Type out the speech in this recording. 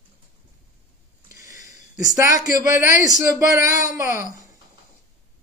איז טאקע באורייתא ברא עלמא.